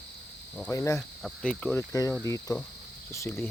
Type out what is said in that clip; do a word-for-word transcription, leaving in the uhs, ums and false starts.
Okay na, update ko ulit kayo dito sa silihan.